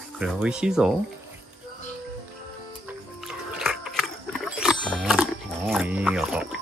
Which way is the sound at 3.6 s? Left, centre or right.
Centre.